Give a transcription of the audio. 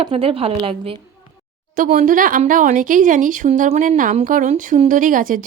আপনাদের ভালো লাগবে। তো বন্ধুরা, আমরা অনেকেই জানি সুন্দরবনের নামকরণ সুন্দরী গাছের।